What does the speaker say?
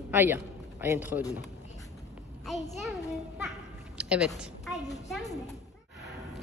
هيا هيا ندخلوا لنا. Evet.